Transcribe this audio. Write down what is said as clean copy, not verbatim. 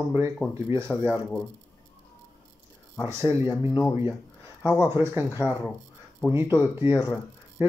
Nombre con tibieza de árbol. Arcelia, mi novia, agua fresca en jarro, puñito de tierra.